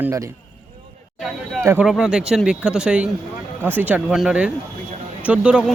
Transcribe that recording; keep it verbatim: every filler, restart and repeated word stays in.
ভান্ডারে। এখন আপনারা দেখছেন বিখ্যাত সেই কাশি চাট ভান্ডারের চোদ্দো রকম।